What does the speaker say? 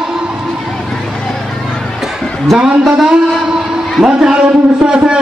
জামান দাদা, মঞ্চে আরো উপবিষ্ট আছে।